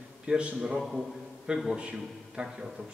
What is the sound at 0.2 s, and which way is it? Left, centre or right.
A man's voice, centre.